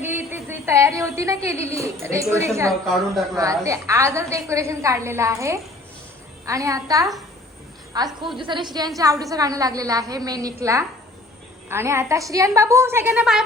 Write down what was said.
त्याची तयारी होती ना केलेली डेकोरेशन. काढून टाकला. ते आजच डेकोरेशन काढलेलं आहे. आणि आता आज खूप दिवसांनी श्रियांच्या आवडीचं गाणं लागलेलं आहे मेनिकला. आणि आता श्रियान बाबू, सगळ्यांना बाय.